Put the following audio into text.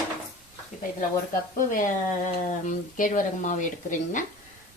இப்போ இதில் ஒரு கப்பு கேழ்வரகு மாவு எடுக்கிறீங்கன்னா